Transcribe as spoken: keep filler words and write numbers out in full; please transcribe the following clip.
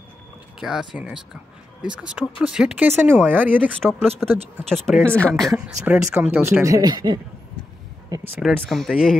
क्या सीन है इसका? इसका stop loss hit कैसे नहीं हुआ यार? ये देख, स्टॉप लॉस पे तो अच्छा स्प्रेड्स कम थे, स्प्रेड्स कम थे उस टाइम पे, स्प्रेड्स कम थे। ये।